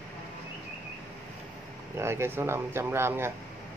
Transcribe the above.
Rồi cây số 500 gram nha.